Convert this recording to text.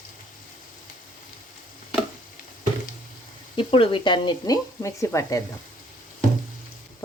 ఇప్పుడు వీటన్నిటిని మిక్సీ పట్టేద్దాం.